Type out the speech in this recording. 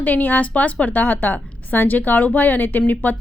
તેની આસપાસ ફરતા હતા. સાંજે કાળુભાઈ અને તેમની પત્ની.